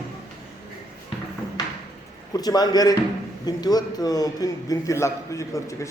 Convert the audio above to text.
खुर्ची मांग रे भिंतीवर, भिंतीला लागतो तुझी खुर्ची कशी.